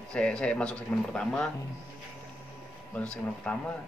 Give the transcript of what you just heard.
Saya masuk segmen pertama. Masuk segmen pertama.